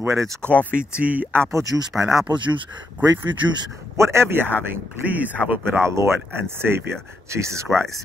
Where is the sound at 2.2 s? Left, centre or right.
Right.